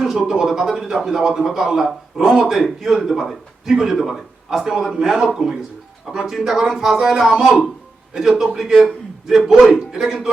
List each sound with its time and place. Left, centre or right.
0.0 s speech: centre
7.4 s a man's voice: centre